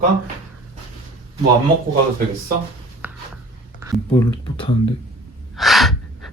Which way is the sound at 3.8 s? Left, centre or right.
Centre.